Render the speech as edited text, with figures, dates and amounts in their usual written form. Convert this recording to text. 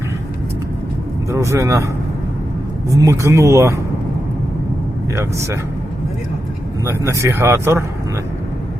Дружина вмикнула, як це? Навігатор. Нафігатор.